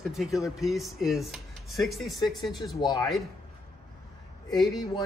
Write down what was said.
Particular piece is 66 inches wide, 81